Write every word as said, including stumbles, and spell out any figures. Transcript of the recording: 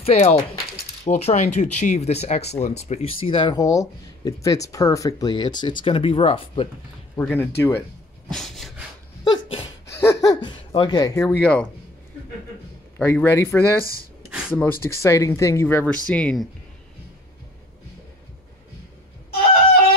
Fail while trying to achieve this excellence, but you see that hole? It fits perfectly. It's, it's gonna be rough, but we're gonna do it. Okay, here we go. Are you ready for this? It's the most exciting thing you've ever seen.